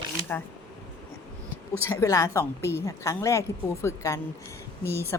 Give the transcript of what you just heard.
ค่ะ ปูใช้เวลา 2 ปีค่ะ ครั้งแรกที่ปูฝึกกันมีส